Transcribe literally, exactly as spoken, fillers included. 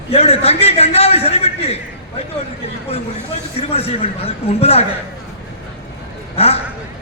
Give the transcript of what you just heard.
என்னுடைய தங்கை கங்காவை சிறைப்பட்டு வைத்து வந்திருக்கிறேன். இப்போது உங்கள் இருவருக்கும் திருமணம் செய்ய வேண்டும். அதற்கு முன்பதாக ஆ?